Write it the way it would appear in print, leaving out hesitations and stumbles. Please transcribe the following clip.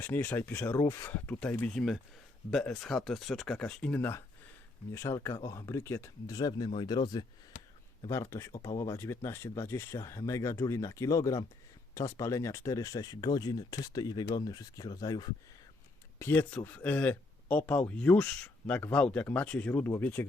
Jaśniejsza i pisze RUF. Tutaj widzimy BSH, to jest troszeczkę jakaś inna mieszalka. O, brykiet drzewny, moi drodzy. Wartość opałowa 19-20 MJ na kilogram. Czas palenia 4-6 godzin. Czysty i wygodny wszystkich rodzajów pieców. Opał już na gwałt. Jak macie źródło, wiecie.